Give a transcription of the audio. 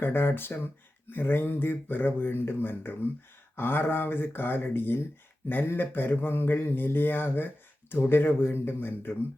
கடாட்சம் நிறைந்து பெற வேண்டும் என்றும், ஆறாவது காலடியில் நல்ல பருவங்கள் நிலையாக தொடர வேண்டும் என்றும்.